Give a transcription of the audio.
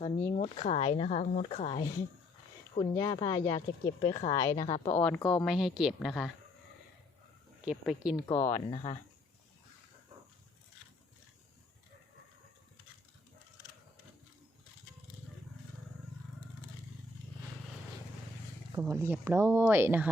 ตอนนี้งดขายนะคะ งดขาย คุณย่าพาอยากจะเก็บไปขายนะคะป้าออนก็ไม่ให้เก็บนะคะ เก็บไปกินก่อนนะคะ ก็เรียบร้อยนะคะ